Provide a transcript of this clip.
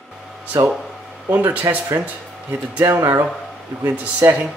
So under test print, hit the down arrow, you go into setting.